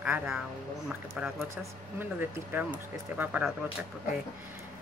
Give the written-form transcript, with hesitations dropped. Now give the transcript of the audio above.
Ara o más que para brochas. Me lo decís, pero vamos, que este va para brochas porque.